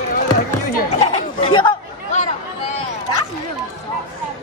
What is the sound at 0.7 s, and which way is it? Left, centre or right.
Speech, left.